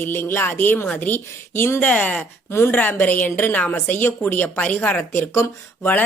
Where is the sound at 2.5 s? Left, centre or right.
Left.